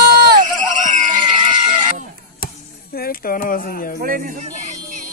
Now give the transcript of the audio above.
Ton ବସିନି।